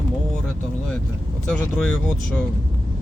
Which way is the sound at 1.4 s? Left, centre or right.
Centre.